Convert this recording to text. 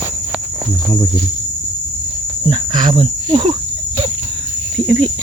เฮาบ่เห็น น่ะ ขาเพิ่น โอ้โห พี่ พี่